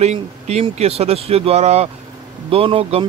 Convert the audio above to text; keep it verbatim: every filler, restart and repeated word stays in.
Team के सदस्यों द्वारा दोनों गंभीर।